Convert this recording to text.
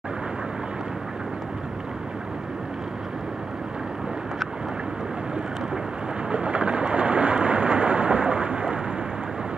(no speech)